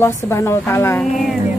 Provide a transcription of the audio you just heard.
Subhanahu wa Ta'ala.